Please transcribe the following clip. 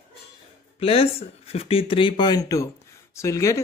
plus 53.2. So you'll get